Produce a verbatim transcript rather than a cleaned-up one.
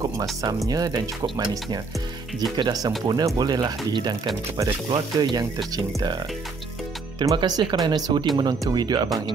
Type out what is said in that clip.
Cukup masamnya dan cukup manisnya. Jika dah sempurna, bolehlah dihidangkan kepada keluarga yang tercinta. Terima kasih kerana sudi menonton video abang.